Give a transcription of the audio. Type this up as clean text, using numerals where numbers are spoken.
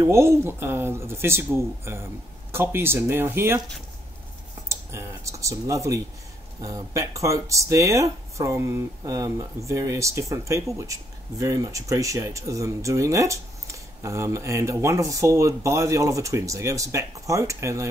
All the physical copies are now here. It's got some lovely back quotes there from various different people, which very much appreciate them doing that. And a wonderful foreword by the Oliver Twins. They gave us a back quote and they